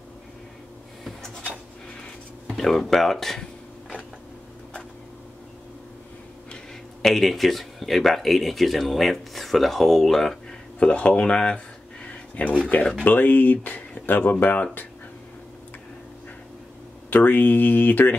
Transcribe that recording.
Of about 8 inches, about 8 inches in length for the whole knife, and we've got a blade of about three and a